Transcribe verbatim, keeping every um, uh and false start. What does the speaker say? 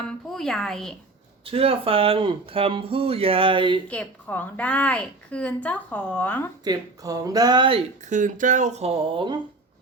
ำผู้ใหญ่ เชื่อฟังคำผู้ใหญ่ เก็บของได้คืนเจ้าของ เก็บของได้คืนเจ้าของ